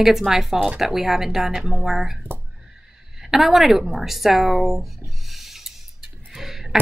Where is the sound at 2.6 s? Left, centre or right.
Centre.